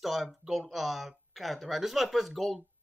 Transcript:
star gold character, right? This is my first gold.